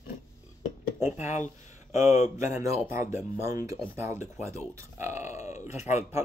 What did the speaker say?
On parle d'ananas, on parle de mangue, on parle de quoi d'autre? Quand je parle